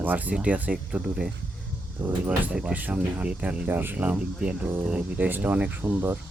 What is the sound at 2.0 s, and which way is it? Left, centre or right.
Speech, right.